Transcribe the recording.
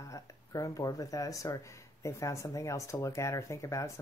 grown bored with us, or they found something else to look at or think about.